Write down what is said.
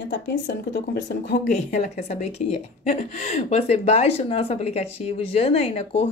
Tá pensando que eu tô conversando com alguém, ela quer saber quem é. Você baixa o nosso aplicativo Janaína.